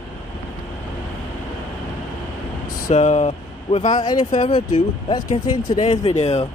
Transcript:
So, without any further ado, let's get into today's video.